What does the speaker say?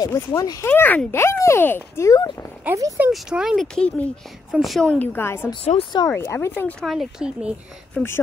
With one hand, dang it, dude. Everything's trying to keep me from showing you guys. I'm so sorry. Everything's trying to keep me from showing.